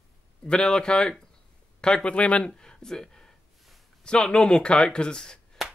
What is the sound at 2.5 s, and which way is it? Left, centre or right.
Speech, centre.